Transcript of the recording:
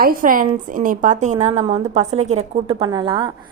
Hi friends, இன்றைக்கி பார்த்தீங்கன்னா நம்ம வந்து பசலைக்கீரை கூட்டு பண்ணலாம்.